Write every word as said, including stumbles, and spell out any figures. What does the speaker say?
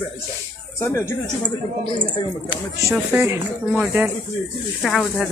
سامي جيب نشوف هذاك الحمرين يحيهم. شوفي الموديل، شوفي عاود هذا.